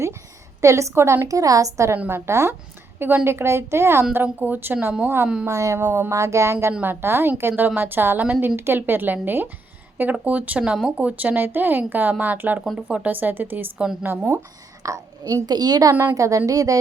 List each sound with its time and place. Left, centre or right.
0.6 s speech: right
1.3 s a woman's voice: right
2.0 s a woman's voice: right
4.1 s speech: right
5.5 s speech: right
6.8 s a woman's voice: right
14.2 s a woman's voice: right
14.8 s a woman's voice: right
16.1 s a woman's voice: right